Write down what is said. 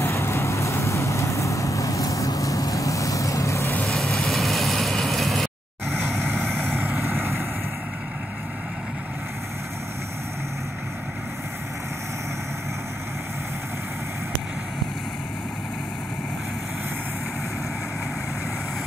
(no speech)